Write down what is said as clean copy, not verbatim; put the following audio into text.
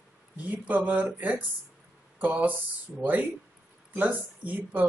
E power x cos y plus e power.